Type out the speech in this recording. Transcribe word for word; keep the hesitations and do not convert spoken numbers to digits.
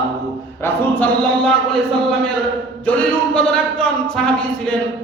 রাসূল সাল্লাল্লাহু আলাইহি সাল্লামের জলিলুল কদর একজন সাহাবী ছিলেন।